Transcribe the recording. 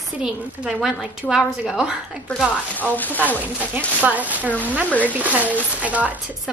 Sitting because I went like 2 hours ago. I forgot. I'll put that away in a second. But I remembered because I got some